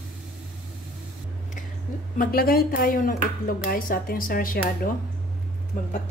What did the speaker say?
Maglagay tayo ng itlog guys sa ating sarsyado.